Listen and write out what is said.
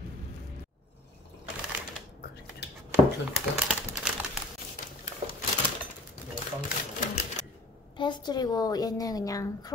그래 좀. 켜줄까? 너무 빵. 페스츄리고 얘는 그냥.